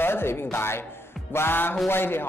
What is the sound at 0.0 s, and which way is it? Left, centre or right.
Speech, left.